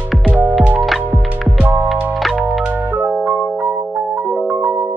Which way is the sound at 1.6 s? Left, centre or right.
Right.